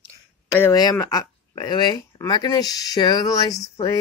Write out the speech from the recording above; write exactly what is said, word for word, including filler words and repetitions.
By the way, I'm uh, by the way, I'm not gonna show the license plate.